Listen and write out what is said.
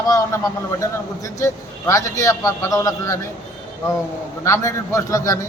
ఉన్న మమ్మల్ని వడ్డెర్లను గుర్తించి రాజకీయ పదవులకు కానీ, నామినేటెడ్ పోస్టులకు కానీ.